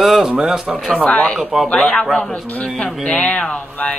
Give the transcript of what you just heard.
Does, man. Stop trying to lock up our black rappers, man. Keep him down, like.